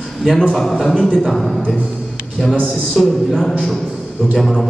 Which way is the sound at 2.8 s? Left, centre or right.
Centre.